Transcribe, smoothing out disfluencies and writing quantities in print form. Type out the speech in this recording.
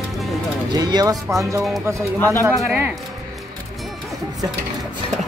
यही है बस 5 जगहों पर सही ईमानदारी करें।